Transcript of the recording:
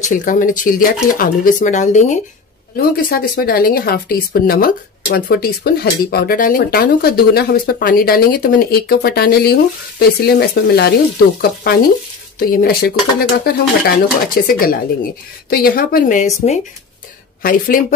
छिलका मैंने छील दिया तो ये आलू भी इसमें डाल देंगे। आलूओं के साथ इसमें डालेंगे हाफ टी स्पून नमक, 1/4 टीस्पून हल्दी पाउडर डालेंगे। वटानों का दुगना हम इसमें पानी डालेंगे। तो मैंने 1 कप वटाने ली हूँ, तो इसलिए मैं इसमें मिला रही हूँ 2 कप पानी। तो ये प्रेशर कुकर लगाकर हम वटानों को अच्छे से गला लेंगे। तो यहाँ पर मैं इसमें हाई फ्लेम पर।